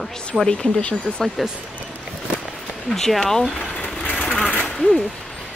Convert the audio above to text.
Sweaty conditions. It's like this gel. Ooh.